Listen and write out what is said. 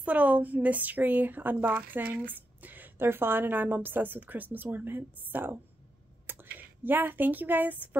Little mystery unboxings. They're fun, and I'm obsessed with Christmas ornaments. So yeah, thank you guys for